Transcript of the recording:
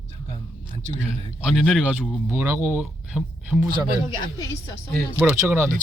잠깐 안 찍으셔도 돼요. 아니 내려가지고 뭐라고 현부장에 저기 앞에 있어. 예. 뭐라고 적어놨는데.